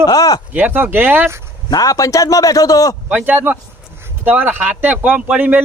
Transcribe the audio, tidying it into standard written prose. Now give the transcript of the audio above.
હા. ઘેર તો ઘેર. ના, પંચાયતમાં બેઠો તો. પંચાયતમાં તમારા હાથે કોમ પડી.